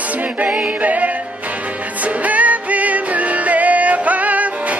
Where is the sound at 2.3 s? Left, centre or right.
Right.